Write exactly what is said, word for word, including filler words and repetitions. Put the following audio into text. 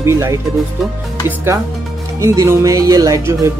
Light है दोस्तों। इसका इन दिनों में ये लाइट जो है।